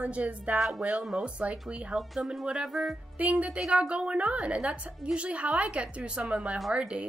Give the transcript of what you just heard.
That will most likely help them in whatever thing that they got going on. And that's usually how I get through some of my hard days.